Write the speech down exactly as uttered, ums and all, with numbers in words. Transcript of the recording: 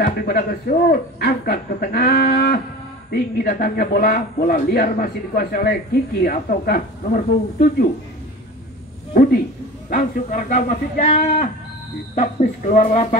Pada Gesut, angkat ke tengah, tinggi datangnya bola, bola liar masih dikuasai oleh Kiki ataukah nomor tujuh Budi, langsung ke arah gawang maksudnya, ditepis keluar lapangan.